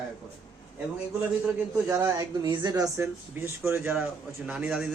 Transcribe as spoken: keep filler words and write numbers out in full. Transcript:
করে। এবং এগুলোর ভিতরে কিন্তু যারা একদম এজেড আছেন, বিশেষ করে যারা হচ্ছে নানি দাদি।